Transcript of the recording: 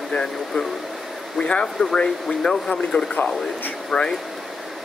Daniel Boone. We have the rate, we know how many go to college, right?